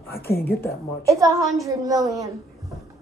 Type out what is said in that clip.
I can't get that much. It's 100 million.